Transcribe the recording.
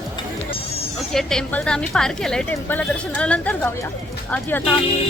Okay, temple तर आम्ही पार केलंय. टेम्पलला दर्शनाला नंतर जाऊया. आधी आता आम्ही.